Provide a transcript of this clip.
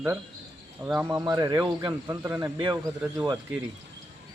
અંદર. હવે આમાં અમારે રહેવું કેમ? તંત્રને બે વખત રજૂઆત કરી.